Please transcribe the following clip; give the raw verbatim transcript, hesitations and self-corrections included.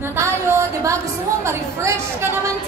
Na tayo, di ba? Gusto mo ma-refresh ka naman.